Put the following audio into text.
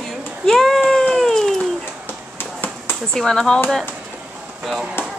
Yay! Does he want to hold it? No.